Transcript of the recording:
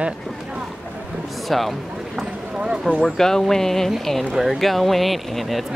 So we're going and we're going and it's